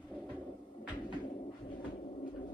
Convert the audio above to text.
(no speech)